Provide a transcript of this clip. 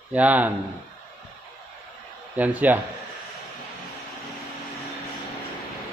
Yan. Yan siya.